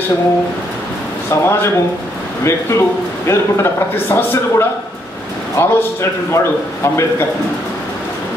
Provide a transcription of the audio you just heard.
దేశము, సమాజము, వ్యక్తులు ఎదుర్కొంటున్న ప్రతి సమస్యను కూడా ఆలోచించినటువంటి వాడు అంబేద్కర్.